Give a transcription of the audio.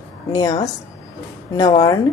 न्यास, नवार्ण।